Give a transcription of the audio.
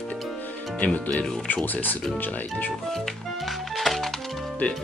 M と L を調整するんじゃないでしょうか。で、